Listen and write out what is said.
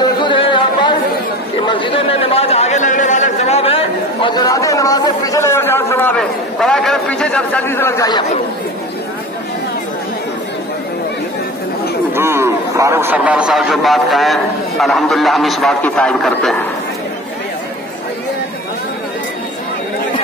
मौजूद है यहाँ पर कि मस्जिदों में नमाज आगे लगने वाले सवाब है और जो रात नमाज में पीछे लगने वाला सवाब है। बड़ा कर पीछे जब जल्दी से लग जाइए आप लोग। जी फारूक सरदार साहब जो बात कहें, अल्हम्दुलिल्लाह हम इस बात की तायीद करते हैं।